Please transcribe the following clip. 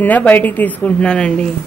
బయటికి తీసుకుంటున్నానండి.